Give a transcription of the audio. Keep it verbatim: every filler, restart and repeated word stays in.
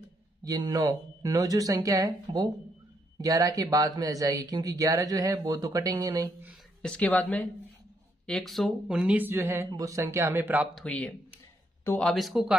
ये नौ, नौ जो संख्या है वो ग्यारह के बाद में आ जाएगी, क्योंकि ग्यारह जो है वो तो कटेंगे नहीं। इसके बाद में एक सौ उन्नीस जो है वो संख्या हमें प्राप्त हुई है। तो अब इसको।